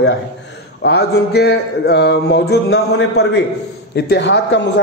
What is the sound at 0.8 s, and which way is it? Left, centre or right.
A man's voice, left.